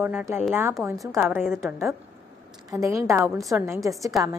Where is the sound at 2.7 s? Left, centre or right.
Centre.